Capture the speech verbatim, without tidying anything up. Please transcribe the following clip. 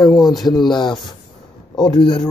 I want and laugh. I'll do that.